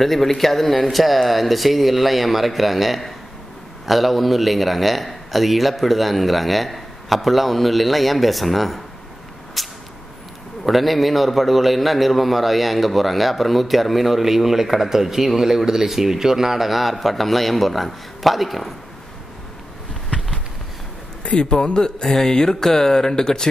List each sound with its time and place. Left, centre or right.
0.0 s a man's voice: centre
9.6 s whip: centre
10.6 s a man's voice: centre
21.2 s a sound: left
21.6 s mantra: left